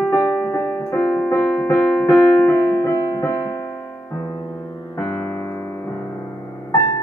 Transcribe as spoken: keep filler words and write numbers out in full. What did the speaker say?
(no speech)